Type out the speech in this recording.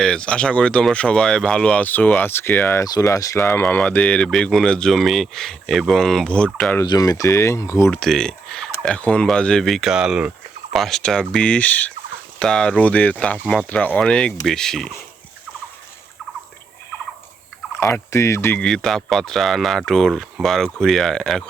আশা করি তোমরা সবাই ভালো আছো। আজকে চলে আসলাম আমাদের বেগুনের জমি এবং ভুট্টার জমিতে ঘুরতে। এখন বাজে বিকাল 5টা 20। তা রোদের তাপমাত্রা অনেক বেশি, 38 ডিগ্রি তাপমাত্রা নাটোর বারোখড়িয়া। এখন।